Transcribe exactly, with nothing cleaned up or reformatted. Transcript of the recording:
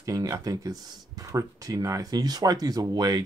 I think is pretty nice. And you swipe these away.